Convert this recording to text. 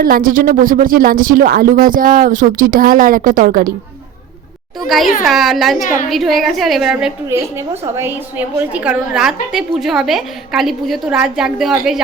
লাঞ্চের জন্য বসে পড়েছি। লাঞ্চে ছিল আলু ভাজা, সবজি ডাল আর একটা তরকারি। তো guys, lunch complete হয়ে গেছে, আর এবার আমরা একটু রেস্ট নেবো। সবাই শুয়ে পড়েছি, কারণ রাতে পুজো হবে, কালী পুজো, তো রাত জাগতে হবে।